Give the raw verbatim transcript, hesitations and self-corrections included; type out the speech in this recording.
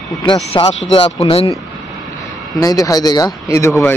उतना साफ सुथरा आपको नहीं नहीं दिखाई देगा। ये देखो भाई।